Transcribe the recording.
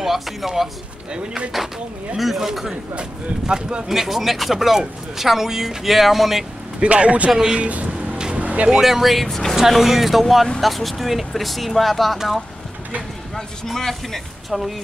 Us, you know us. Hey, when you ready, call me, yeah? Movement crew. Happy birthday, bro. Next to blow. Channel U, yeah, I'm on it. We got all Channel U's. Get me? all Them raves. Channel U is the one. That's what's doing it for the scene right about now. Yeah, man, just murking it. Channel U.